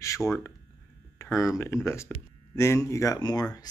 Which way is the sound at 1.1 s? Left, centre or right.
Left.